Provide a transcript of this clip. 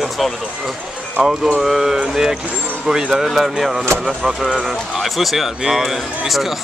Inte farligt då. Ja, ni går vidare lär ni göra nu eller? Vad tror du? Ja, vi får se här. Vi ska.